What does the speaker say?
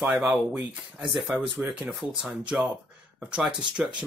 5-hour week as if I was working a full-time job. I've tried to structure